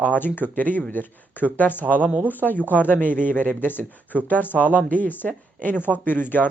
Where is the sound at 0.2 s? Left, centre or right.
Left.